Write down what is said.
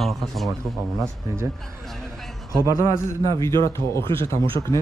Салом алейкум, амон аст инҷа. Хоб, бародарон азиз, ина видеоро то охирша тамошо кунед.